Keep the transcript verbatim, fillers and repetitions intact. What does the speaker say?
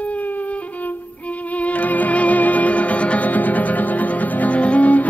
(no speech)